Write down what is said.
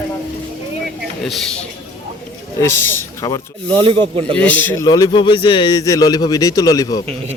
ইস ইস, খাবার। ললিপপ কোনটা? ইস, ললিপপ, এই যে ললিপপ, এটাই তো ললিপপ।